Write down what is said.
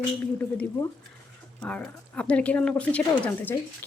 ইউটিউবে দিব। আর আপনারা কী রান্না করছেন সেটাও জানতে চাই।